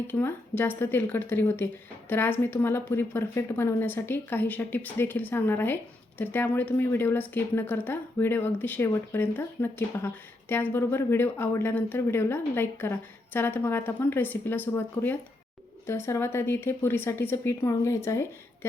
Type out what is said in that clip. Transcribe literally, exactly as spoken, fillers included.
किंवा जास्त तेलकट तरी होते. तर आज मी तुम्हाला पुरी परफेक्ट बनवण्यासाठी काहीशा टिप्स देखील सांगणार आहे, तर त्यामुळे तुम्ही व्हिडिओला स्किप न करता व्हिडिओ अगदी शेवटपर्यंत नक्की पहा. त्याचबरोबर व्हिडिओ आवडल्यानंतर व्हिडिओला लाईक करा. चला तर मग आता आपण रेसिपीला सुरुवात करूयात. तर सर्वात आधी इथे पुरीसाठीचं पीठ मळून घ्यायचं आहे.